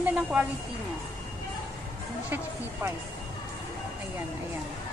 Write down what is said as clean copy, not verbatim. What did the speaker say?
Ganda ng quality niya. Hindi siya chikipay. Ayan, ayan.